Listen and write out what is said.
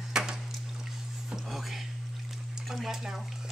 Okay. I'm wet now.